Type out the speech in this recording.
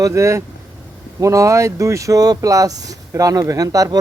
যে মনে হয় 200 প্লাস রান হবে। হ্যাঁ, তারপর।